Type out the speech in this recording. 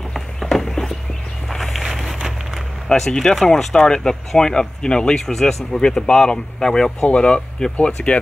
Like I said, you definitely want to start at the point of, you know, least resistance will be at the bottom. That way it'll pull it up, you pull it together.